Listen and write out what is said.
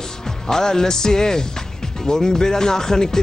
Արա, լսի է, որ մի բերան ախրանիկներ։